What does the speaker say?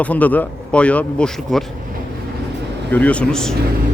Tarafında da bayağı bir boşluk var. Görüyorsunuz.